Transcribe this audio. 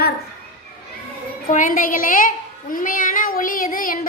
குழந்தைகளே, உண்மையான ஒளி எது என்ப.